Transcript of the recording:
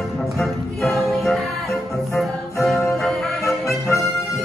He only had himself to blame.